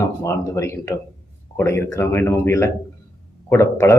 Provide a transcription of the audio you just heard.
நாம் வாழ்ந்து வருகின்றோம். கூட இருக்கிறவங்க நம்ம முடியல, கூட பல.